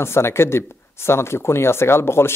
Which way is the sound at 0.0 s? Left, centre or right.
Left.